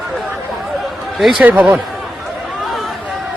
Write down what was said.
এই সেই ভবন।